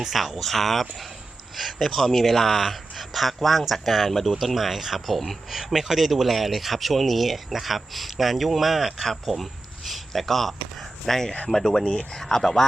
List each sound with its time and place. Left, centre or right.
0.1 s speech: centre
2.0 s speech: centre